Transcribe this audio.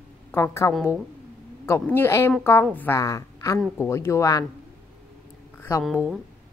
Con không muốn, cũng như em con và anh của Gioan không muốn.